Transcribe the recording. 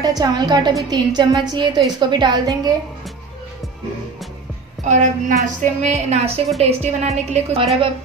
चावल का आटा भी 3 चम्मच ही है, तो इसको भी डाल देंगे। और अब नाश्ते को टेस्टी बनाने के लिए कुछ और अब।